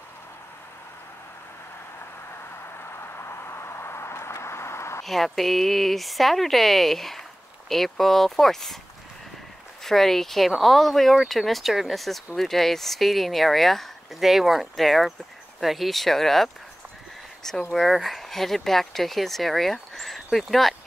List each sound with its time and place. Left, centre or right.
2.8 s vehicle: left
5.0 s speech: centre
9.8 s speech: centre